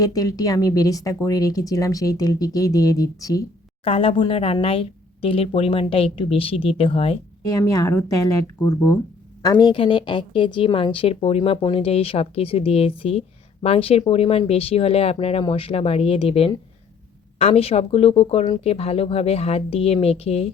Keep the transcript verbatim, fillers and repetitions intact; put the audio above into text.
যে তেলটি আমি বেরেস্তা করে রেখেছিলাম সেই তেলটিকেই দিয়ে দিচ্ছি। কালাভুনা রান্নায় তেলের পরিমাণটা একটু বেশি দিতে হয়, তাই আমি আরও তেল অ্যাড করব। আমি এখানে এক কেজি মাংসের পরিমাপ অনুযায়ী সব কিছু দিয়েছি। মাংসের পরিমাণ বেশি হলে আপনারা মশলা বাড়িয়ে দেবেন। আমি সবগুলো উপকরণকে ভালোভাবে হাত দিয়ে মেখে।